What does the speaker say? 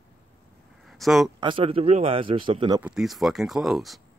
So I started to realize there's something up with these fucking clothes.